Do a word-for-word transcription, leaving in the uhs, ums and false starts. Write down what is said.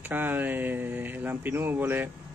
Cane, lampinuvole.